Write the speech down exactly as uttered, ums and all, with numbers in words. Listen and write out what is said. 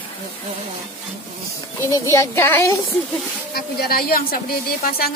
Ini dia guys. Aku jaq rayuang saq berdiri pasang.